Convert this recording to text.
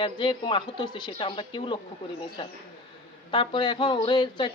যে এরকম আহত হয়েছে সেটা আমরা কেউ লক্ষ্য করিনি স্যার। তারপরে এখন ওরে।